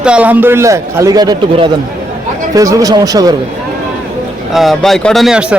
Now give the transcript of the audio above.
তো আলহামদুলিল্লাহ, খালি গাড়িটা একটু ঘোরা দেন, ফেসবুকে সমস্যা করবে। ভাই কটা নিয়ে আসছেন?